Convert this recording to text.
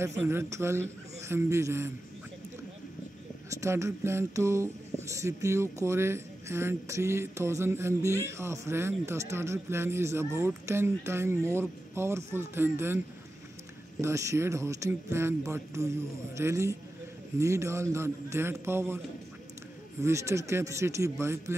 512 MB RAM. Starter plan 2 CPU core and 3000 MB of RAM. The starter plan is about 10 times more powerful than the shared hosting plan, but do you really need all that power? Visitor capacity buy plan.